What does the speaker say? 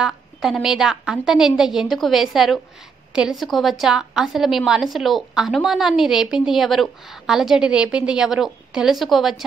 తన మీద అంత నింద ఎందుకు వేశారు తెలుసుకోవచ్చా? అసలు మీ మనసులో అనుమానాన్ని రేపింది ఎవరు, అలజడి రేపింది ఎవరు తెలుసుకోవచ్చా?